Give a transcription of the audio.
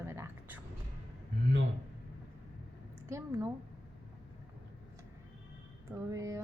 તમે રાખજો. નો. કેમ નો? તો હવે.